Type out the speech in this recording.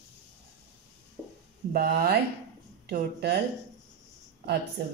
By total observation.